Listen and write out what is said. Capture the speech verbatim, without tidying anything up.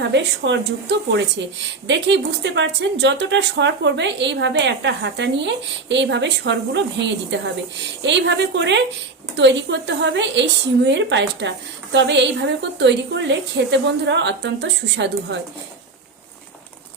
ভাবে সরযুক্ত পড়েছে, দেখেই বুঝতে পারছেন। যতটা সর পড়বে এইভাবে একটা হাতা নিয়ে এইভাবে সরগুলো ভেঙে দিতে হবে। এইভাবে করে তৈরি করতে হবে এই সিমুইয়ের পায়েসটা। তবে এইভাবে তৈরি করলে খেতে বন্ধুরা অত্যন্ত সুস্বাদু হয়।